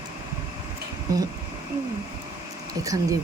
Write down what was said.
এখান দিয়ে।